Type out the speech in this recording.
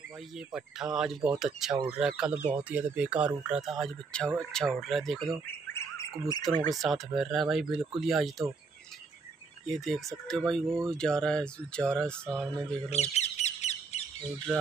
भाई ये पट्ठा आज बहुत अच्छा उड़ रहा है, कल बहुत ही ज़्यादा बेकार उड़ रहा था, आज अच्छा अच्छा उड़ रहा है। देख लो कबूतरों के साथ फिर रहा है भाई बिल्कुल ही आज तो। ये देख सकते हो भाई वो जा रहा है, जा रहा है सामने, देख लो उड़ रहा।